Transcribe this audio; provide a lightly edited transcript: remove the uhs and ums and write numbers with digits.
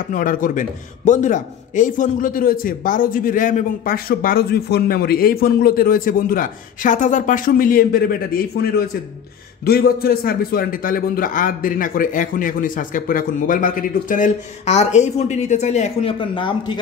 আপনি অর্ডার করবেন। বন্ধুরা, এই ফোনগুলোতে রয়েছে 12 জিবি র্যাম এবং 512 GB phone memory. এই ফোনগুলোতে রয়েছে বন্ধুরা 7500 মিলি এম্পের ব্যাটারি। এই ফোনে রয়েছে 2 বছরের সার্ভিস ওয়ারেন্টি। তাহলে বন্ধুরা, আর দেরি না করে এখনই এখনই সাবস্ক্রাইব করে রাখুন mobile market YouTube channel. আর এই ফোনটি নিতে চাইলে এখনই আপনার নাম, ঠিকানা।